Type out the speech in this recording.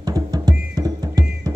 (no speech)